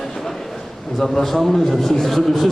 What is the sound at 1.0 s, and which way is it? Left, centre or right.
A man's voice, centre.